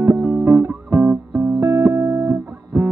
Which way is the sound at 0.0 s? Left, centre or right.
Right.